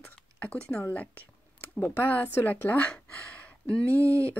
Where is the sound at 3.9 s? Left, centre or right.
Right.